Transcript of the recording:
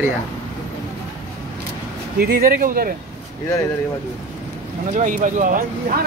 दीदी इधर है क्या उधर है? इधर इधर ये बाजू। मनोज भाई ये बाजू आवा।